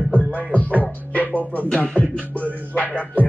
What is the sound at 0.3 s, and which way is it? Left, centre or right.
Music, left.